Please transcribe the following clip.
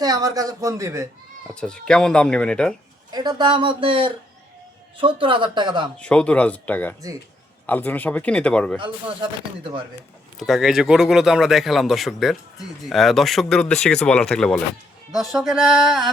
আমার কাছে ফোন দিবে। আচ্ছা আচ্ছা, কেমন দাম নেবেন এটার? এটার দাম আপনার 70,000 টাকা দাম। 70,000 টাকা। জি। আলোচনা সাপেক্ষে নিতে পারবে। আলোচনা সাপেক্ষে নিতে পারবে। তো কাকা, এই যে গরুগুলো তো আমরা দেখালাম দর্শকদের, জি জি। দর্শকদের উদ্দেশ্যে কিছু বলার থাকলে বলেন। দর্শকেরা।